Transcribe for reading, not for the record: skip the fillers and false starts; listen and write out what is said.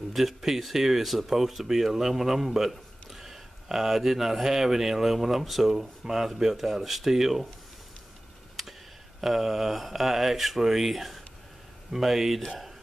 This piece here is supposed to be aluminum, but I did not have any aluminum, so mine's built out of steel. I actually made